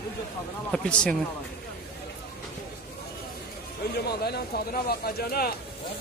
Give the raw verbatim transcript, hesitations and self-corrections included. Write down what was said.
Апельсины. Önce mandalina tadına bak acana.